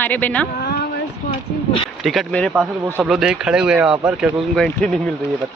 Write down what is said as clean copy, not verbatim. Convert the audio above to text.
हमारे बिना। टिकट मेरे पास है तो वो सब लोग देख खड़े हुए हैं वहाँ पर, क्योंकि उनको एंट्री नहीं मिल रही है।